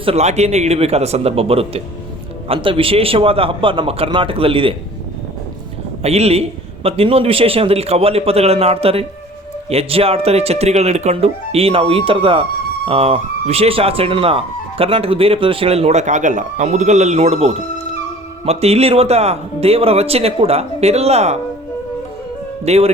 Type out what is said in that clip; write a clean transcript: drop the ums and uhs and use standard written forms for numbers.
ಲಾಠಿಯನ್ನೇ ಹಿಡಿಬೇಕಾದ ಸಂದರ್ಭ ಬರುತ್ತೆ. ಅಂಥ ವಿಶೇಷವಾದ ಹಬ್ಬ ನಮ್ಮ ಕರ್ನಾಟಕದಲ್ಲಿದೆ. ಇಲ್ಲಿ ಮತ್ತು ಇನ್ನೊಂದು ವಿಶೇಷ ಅಂದರೆ ಇಲ್ಲಿ ಕವ್ವಾಲಿ ಪದಗಳನ್ನು ಆಡ್ತಾರೆ, ಹೆಜ್ಜೆ ಆಡ್ತಾರೆ ಛತ್ರಿಗಳನ್ನ ಹಿಡ್ಕೊಂಡು. ನಾವು ಈ ಥರದ ವಿಶೇಷ ಆಚರಣೆಯನ್ನು ಕರ್ನಾಟಕದ ಬೇರೆ ಪ್ರದೇಶಗಳಲ್ಲಿ ನೋಡೋಕ್ಕಾಗಲ್ಲ, ನಾವು ಮುದುಗಲ್ಲಲ್ಲಿ ನೋಡ್ಬೋದು. ಮತ್ತು ಇಲ್ಲಿರುವಂಥ ದೇವರ ರಚನೆ ಕೂಡ ಬೇರೆಲ್ಲ ದೇವರ.